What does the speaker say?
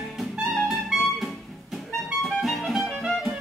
(no speech)